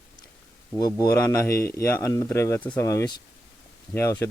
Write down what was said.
व बोरान आहे. या अन्नद्रव्याचा समावेश ह्या औषध.